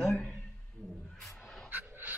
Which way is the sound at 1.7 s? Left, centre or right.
Right.